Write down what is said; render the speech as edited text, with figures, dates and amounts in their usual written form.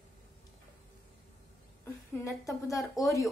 ನೆತ್ತ ಪುದರ್ ಓರಿಯೋ.